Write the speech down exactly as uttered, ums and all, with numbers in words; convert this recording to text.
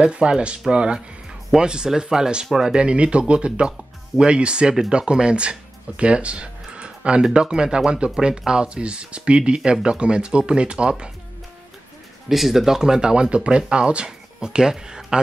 File Explorer. Once you select File Explorer, then you need to go to doc where you save the document. Okay, and the document I want to print out is P D F document. Open it up. This is the document I want to print out. Okay, and